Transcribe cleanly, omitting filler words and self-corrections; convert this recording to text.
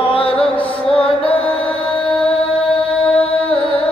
على الصلاة.